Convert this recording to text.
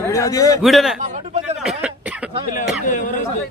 వీడియోనే.